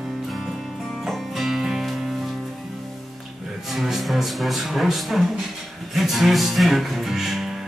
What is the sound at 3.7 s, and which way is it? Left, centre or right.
Speech, centre.